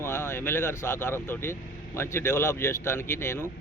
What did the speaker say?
MLA గారి సహకారంతో మంచి డెవలప్ చేయడానికి నేను.